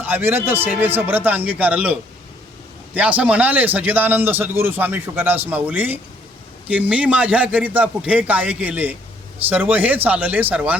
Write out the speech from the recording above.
अविरत सेवेचं व्रत अंगीकारलं. ते असं म्हणाले सच्चिदानंद सद्गुरू स्वामी शुकदास माऊली की मी माझ्याकरिता कुठे काय केले, सर्व हे चालले सर्वांना.